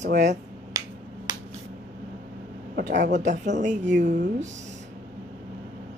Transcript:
With, which I will definitely use.